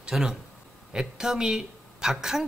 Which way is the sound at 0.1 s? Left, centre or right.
Centre.